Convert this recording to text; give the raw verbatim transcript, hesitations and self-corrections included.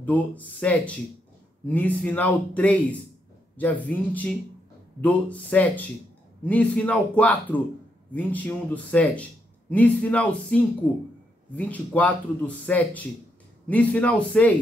Do sete. N I S final três, dia vinte do sete. N I S final quatro, vinte e um do sete. N I S final cinco, vinte e quatro do sete. N I S final seis,